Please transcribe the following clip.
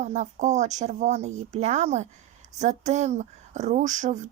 Навколо червоної плями, затим рушив.